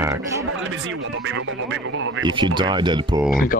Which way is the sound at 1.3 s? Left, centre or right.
Right.